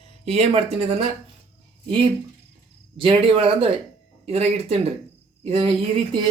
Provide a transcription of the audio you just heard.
ಈಗ ಏನು ಮಾಡ್ತೀನಿ, ಇದನ್ನು ಈ ಜರಡಿ ಒಳಗೆ ಅಂದ್ರೆ ಇದ್ರಾಗ ಇಡ್ತೀನಿ ರೀ. ಇದು ಈ ರೀತಿ.